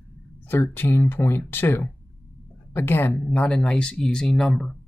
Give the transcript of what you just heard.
13.2. Again, not a nice easy number.